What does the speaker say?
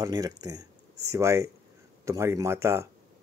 नहीं रखते हैं, सिवाय तुम्हारी माता।